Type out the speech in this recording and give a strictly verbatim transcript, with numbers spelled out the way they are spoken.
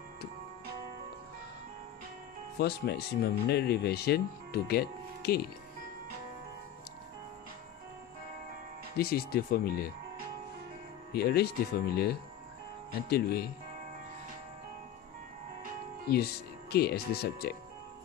Force maximum derivation to get K. This is the formula. We arrange the formula until we use K as the subject.